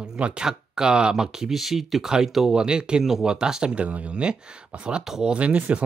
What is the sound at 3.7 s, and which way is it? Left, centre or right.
Speech, right.